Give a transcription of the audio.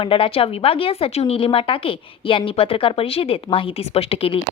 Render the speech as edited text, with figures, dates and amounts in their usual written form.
मंडळाच्या विभागीय सचिव निलिमा टाके यांनी पत्रकार परिषदेत माहिती स्पष्ट केली.